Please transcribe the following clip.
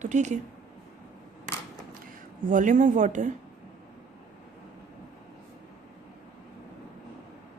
तो ठीक है, volume of water.